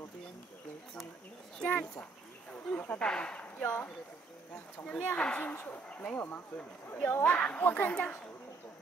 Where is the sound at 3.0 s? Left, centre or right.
Centre.